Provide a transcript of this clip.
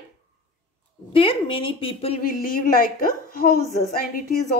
There many people will live like houses, and it is